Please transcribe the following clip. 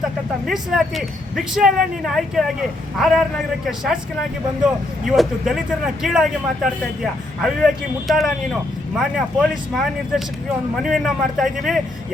ತಕ್ಕಂಥ ಮೀಸಲಾತಿ ಭಿಕ್ಷೆಯಲ್ಲೇ ನೀನು ಆಯ್ಕೆಯಾಗಿ RR ನಗರಕ್ಕೆ ಶಾಸಕನಾಗಿ ಬಂದು ಇವತ್ತು ದಲಿತರನ್ನ ಕೀಳಾಗಿ ಮಾತಾಡ್ತಾ ಇದೀಯ. ಅವಿವೇಕಿ ಮುಟ್ಟಾಳ ನೀನು. ಮಾನ್ಯ ಪೊಲೀಸ್ ಮಹಾನಿರ್ದೇಶಕರಿಗೆ ಒಂದು ಮನವಿಯನ್ನ ಮಾಡ್ತಾ ಇದ್ದೀವಿ.